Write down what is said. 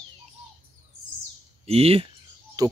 E tô